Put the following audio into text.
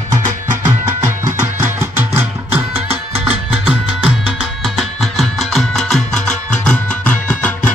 (no speech)